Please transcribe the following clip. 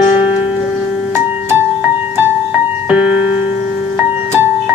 (no speech)